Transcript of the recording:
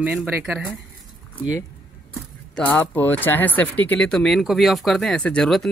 Main breaker है ये, तो आप चाहें सेफ्टी के लिए तो मेन को भी ऑफ कर दें, ऐसे ज़रूरत नहीं।